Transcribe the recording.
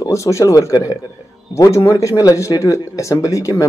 और social worker है। वो Jammu and Kashmir legislative assembly के।